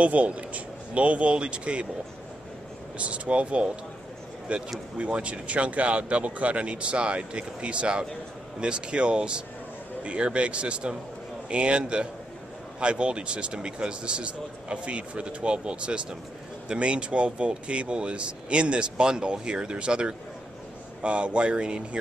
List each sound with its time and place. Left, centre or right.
0.0 s speech: right
3.0 s speech: right